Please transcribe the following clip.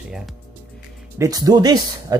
Ayan. Let's do this! At